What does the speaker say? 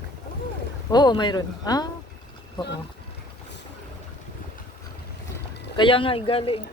Oo, mayroon. Ah, oo. Kaya nga igaling.